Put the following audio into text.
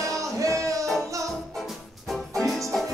Hello.